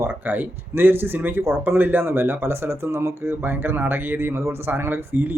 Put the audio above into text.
വർക്കായി എന്ന് വിചാരിച്ച് സിനിമയ്ക്ക് കുഴപ്പങ്ങളില്ല എന്നുള്ളതല്ല, പല സ്ഥലത്തും നമുക്ക് ഭയങ്കര നാടകീയതയും അതുപോലത്തെ സാധനങ്ങളൊക്കെ ഫീൽ.